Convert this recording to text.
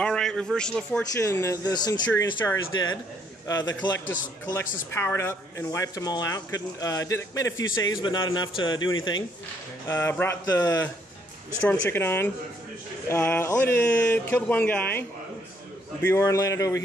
All right, reversal of fortune. The Centurion Star is dead. The Culexus powered up and wiped them all out. Couldn't made a few saves, but not enough to do anything. Brought the Storm Chicken on. Only killed one guy. Bjorn landed over